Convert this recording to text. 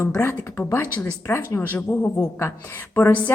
Братики побачили справжнього живого вовка. Порося.